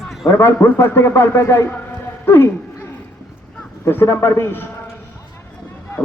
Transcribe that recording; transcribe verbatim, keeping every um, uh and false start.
বল ভুল পাশ থেকে বল পেয়ে যায় তুহিন, জার্সি নাম্বার বিশ।